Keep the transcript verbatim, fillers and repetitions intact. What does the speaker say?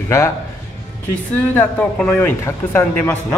が、奇数だとこのようにたくさん出ます。な